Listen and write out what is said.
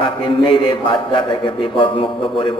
মেরে বাচ্চাটাকে বিপদ মুক্ত করে।